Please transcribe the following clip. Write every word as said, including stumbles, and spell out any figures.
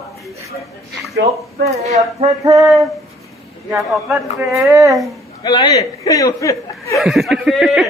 จบแบบเท่ๆอยากออกรันเวย์ อะไรอยู่ รันเวย์